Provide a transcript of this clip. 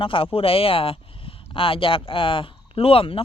นาะค่ะ ผู้ใดอยากร่วมเนาะ